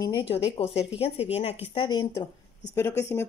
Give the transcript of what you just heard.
Terminé yo de coser, fíjense bien, aquí está dentro. Espero que sí me